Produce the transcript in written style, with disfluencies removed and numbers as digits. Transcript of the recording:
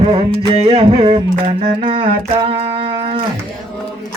Om Jaya home Gananatha.